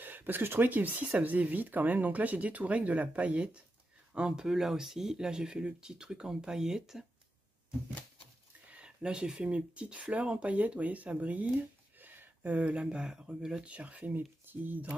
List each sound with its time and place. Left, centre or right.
0.0 s speech: right; by 7.1 s centre
8.6 s speech: centre
13.7 s speech: right